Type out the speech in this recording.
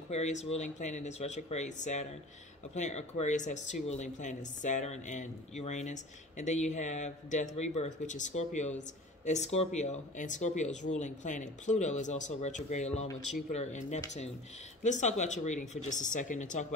Aquarius ruling planet is retrograde Saturn. A planet Aquarius has two ruling planets, Saturn and Uranus. And then you have Death Rebirth, which is Scorpio, and Scorpio's ruling planet Pluto is also retrograde along with Jupiter and Neptune. Let's talk about your reading for just a second and talk about